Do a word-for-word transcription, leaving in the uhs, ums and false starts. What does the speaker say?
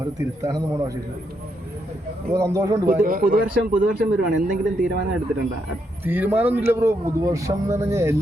അവർ തിരുത്താനൊന്നും പോണ ആവശ്യമില്ല. അപ്പോൾ സന്തോഷമുണ്ട്. പുതു- പുതുവർഷം പുതുവർഷം വരുവാണ്, എന്തെങ്കിലും തീരുമാനം എടുത്തിട്ടുണ്ടോ? തീരുമാനമൊന്നുമില്ല ബ്രോ. പുതുവർഷം എന്ന് പറഞ്ഞാൽ.